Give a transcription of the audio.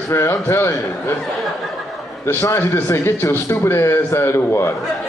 Man, I'm telling you. The sign should just say, get your stupid ass out of the water.